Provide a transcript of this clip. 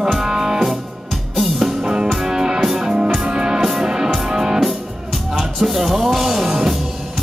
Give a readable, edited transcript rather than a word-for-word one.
I took her home.